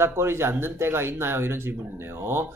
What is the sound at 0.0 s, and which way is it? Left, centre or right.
Speech, right.